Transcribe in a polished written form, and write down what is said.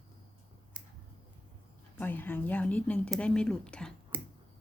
ปล่อยหางยาวนิดนึงจะได้ไม่หลุดค่ะ